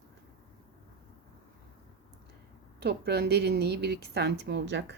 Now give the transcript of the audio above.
Toprağın derinliği 1-2 santim olacak.